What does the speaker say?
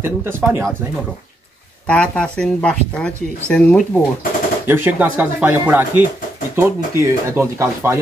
Tendo muitas farinhadas, né, irmão João? Tá sendo bastante, sendo muito boa. Eu chego nas casas de farinha por aqui e todo mundo que é dono de casa de farinha.